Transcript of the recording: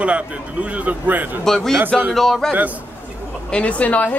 Out there, delusions of grandeur. But we've done it already. And it's in our